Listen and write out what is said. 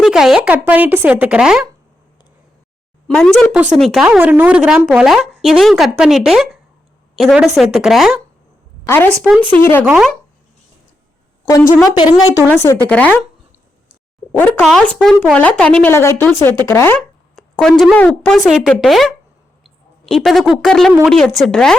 கத்திரிக்காயை கட் பண்ணிட்டு சேர்த்துக்கிறேன். மஞ்சள் பூசணிக்காய் ஒரு 100 கிராம் போல் இதையும் கட் பண்ணிட்டு இதோட சேர்த்துக்கிறேன். அரை ஸ்பூன் சீரகம், கொஞ்சமாக பெருங்காயத்தூளும் சேர்த்துக்கிறேன். ஒரு 1/4 ஸ்பூன் போல் தனி மிளகாய் தூள் சேர்த்துக்கிறேன். கொஞ்சமாக உப்பும் சேர்த்துட்டு இப்போ இதை குக்கரில் மூடி வச்சிடுறேன்.